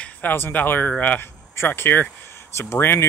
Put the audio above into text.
$1,000 truck here. It's a brand new.